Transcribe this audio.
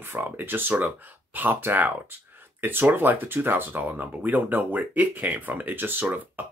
From. It just sort of popped out. It's sort of like the $2,000 number. We don't know where it came from. It just sort of